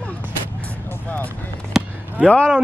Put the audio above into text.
Y'all don't.